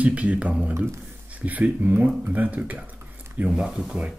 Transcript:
Multiplié par moins 2, ce qui fait moins 24. Et on marque correct.